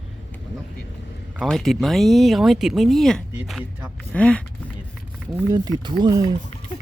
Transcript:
มันต้องติด เขาให้ติดไหมเขาให้ติดไหมเนี่ย ติดติดครับ ฮะ ติด โอ้ยเดินติดทั่วเลย